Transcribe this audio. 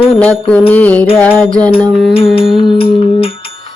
నకు నీరాజనం.